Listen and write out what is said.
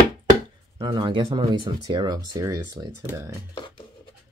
I don't know. I guess I'm going to read some tarot seriously today.